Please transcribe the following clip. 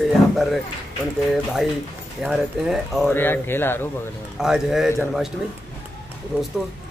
यहाँ पर उनके भाई यहाँ रहते हैं और यार ठेला आ रहा बगल में। आज है जन्माष्टमी। तो दोस्तों।